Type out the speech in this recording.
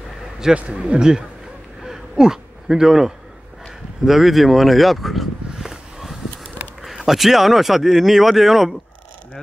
Gdje ste vi? Gdje? Vidi ono. Da vidimo ono jabuku. A čija ono sad, nije vode ono? Ne.